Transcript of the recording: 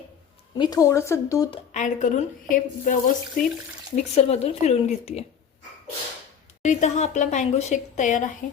मी थोडंसं दूध ॲड करून हे व्यवस्थित मिक्सरमधून फिरवून घेते. तर इथं हा आपला मँगो शेक तयार आहे.